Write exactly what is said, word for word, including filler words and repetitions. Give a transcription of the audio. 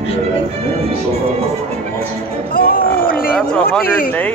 Holy That's one hundred eight.